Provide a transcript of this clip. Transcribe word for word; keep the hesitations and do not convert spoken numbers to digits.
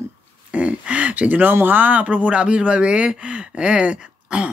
হ্যাঁ, সেই জন্য মহাপ্রভুর আবির্ভাবে হ্যাঁ।